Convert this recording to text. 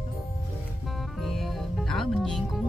Thì mình ở bệnh viện cũng.